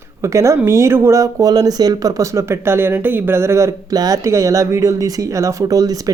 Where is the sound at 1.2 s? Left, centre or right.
Right.